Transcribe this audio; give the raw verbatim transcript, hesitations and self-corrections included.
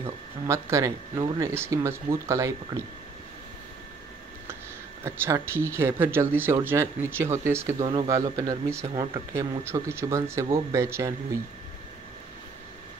हो। मत करें। नूर ने इसकी मज़बूत कलाई पकड़ी। अच्छा ठीक है, फिर जल्दी से उठ जाएँ। नीचे होते इसके दोनों गालों पर नरमी से होंठ रखे। मूँछों की चुभन से वो बेचैन हुई।